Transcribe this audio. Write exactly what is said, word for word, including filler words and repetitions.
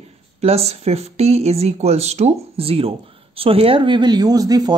plus fifty is equals to zero. So here we will use the